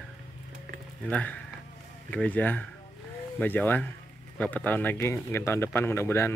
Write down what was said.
Inilah gereja Bajawan. Berapa tahun lagi, mungkin tahun depan mudah-mudahan